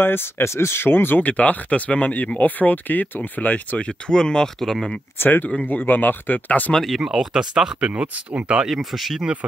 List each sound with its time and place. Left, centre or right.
0.0 s speech: left
0.4 s speech: left
1.2 s speech: left
4.1 s speech: centre
5.2 s speech: left
7.0 s speech: centre
7.8 s speech: right
8.6 s speech: centre
9.2 s speech: right